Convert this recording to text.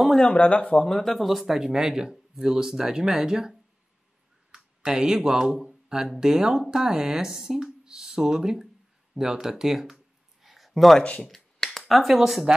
Vamos lembrar da fórmula da velocidade média. Velocidade média é igual a delta S sobre delta T. Note, a velocidade